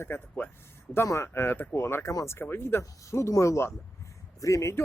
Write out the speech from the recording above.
Всякое такое. Дама такого наркоманского вида. Ну, думаю, ладно. Время идет.